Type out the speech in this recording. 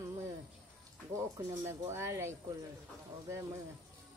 Me go kuname go alai kul, hoge me.